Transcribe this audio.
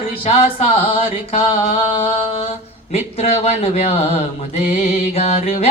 सारखा, मित्र वनव्यामध्ये गारव्या.